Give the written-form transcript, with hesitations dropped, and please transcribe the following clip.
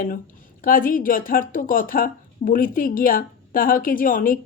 কাজেই যথার্থ কথা বলিতে গিয়া তাহাকে যে অনেক।